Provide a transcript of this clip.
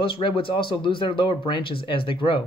Most redwoods also lose their lower branches as they grow.